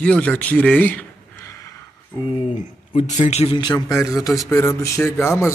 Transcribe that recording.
E eu já tirei o de 120 amperes, eu tô esperando chegar, mas